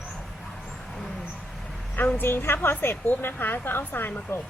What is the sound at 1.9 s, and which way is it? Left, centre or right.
Speech, left.